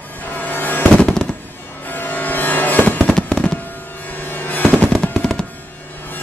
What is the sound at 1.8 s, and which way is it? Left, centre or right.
Fireworks, left.